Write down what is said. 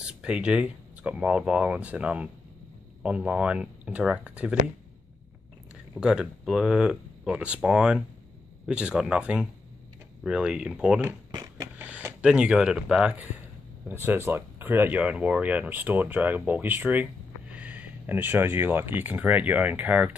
PG. It's got mild violence and online interactivity. We'll go to blur or the spine, which has got nothing really important. Then you go to the back and it says like create your own warrior and restore Dragon Ball history, and it shows you like you can create your own character.